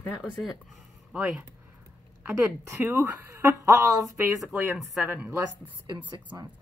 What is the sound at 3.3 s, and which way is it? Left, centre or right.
Speech, right.